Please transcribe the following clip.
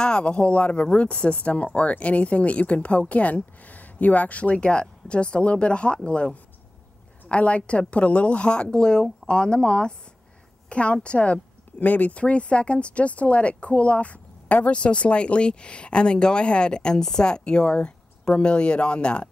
Have a whole lot of a root system or anything that you can poke in, you actually get just a little bit of hot glue. I like to put a little hot glue on the moss, count to maybe 3 seconds just to let it cool off ever so slightly, and then go ahead and set your bromeliad on that.